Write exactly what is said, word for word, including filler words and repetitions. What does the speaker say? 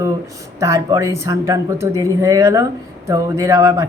তারপরে স্নান টান করতেও দেরি হয়ে গেল, তো ওদের আবার।